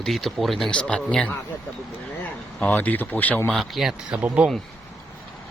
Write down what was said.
Dito po rin ang spot niyan. Umakyat sa bubong na yan. Oh, dito po siya umaakyat sa bubong.